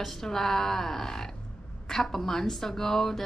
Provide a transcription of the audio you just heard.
Just like couple months ago.